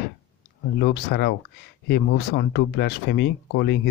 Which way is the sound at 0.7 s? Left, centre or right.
Left.